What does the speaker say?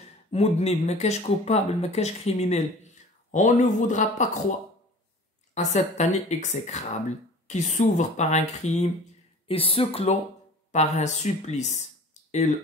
مذنب، ما كاش coupable، ما كاش criminel. On ne voudra pas croire à cette année exécrable qui s'ouvre par un crime et se clôt par un supplice. Elle.